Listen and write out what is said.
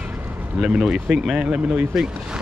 Let me know what you think, man. Let me know what you think.